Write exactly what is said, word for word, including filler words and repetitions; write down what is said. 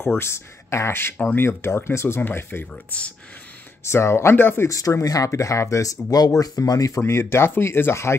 course, Ash Army of Darkness was one of my favorites. So I'm definitely extremely happy to have this. Well worth the money for me. It definitely is a high